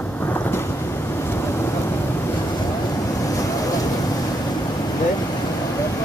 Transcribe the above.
(no speech)